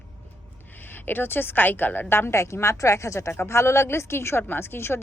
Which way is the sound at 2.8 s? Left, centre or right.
Left.